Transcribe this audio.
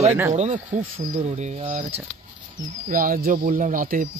গরমে খুব সুন্দর ওড়ে। আর আচ্ছা, রাত যা বললাম রাতে।